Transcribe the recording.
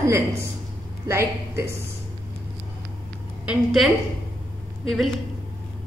lens like this, and then we will